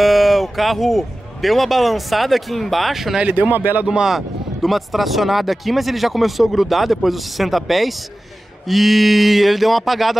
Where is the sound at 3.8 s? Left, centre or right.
Centre.